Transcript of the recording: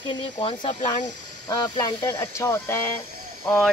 के लिए कौन सा प्लांटर अच्छा होता है और।